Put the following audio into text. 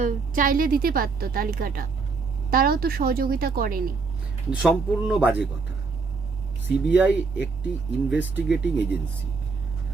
চাইলে দিতে পারতো তালিকাটা, তারাও তো সহযোগিতা করেনি। সম্পূর্ণ বাজে কথা। সিবিআই একটি ইনভেস্টিগেটিং এজেন্সি।